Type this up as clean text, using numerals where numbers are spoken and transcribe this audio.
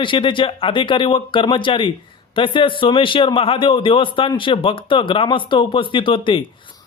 परिषदेचे अधिकारी व कर्मचारी तसेच सोमेश्वर महादेव देवस्थानचे भक्त, ग्रामस्थ उपस्थित होते.